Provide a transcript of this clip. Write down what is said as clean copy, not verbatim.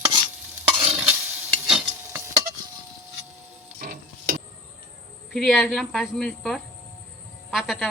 ফিরে আসলাম 5 মিনিট পর। পাতাটা।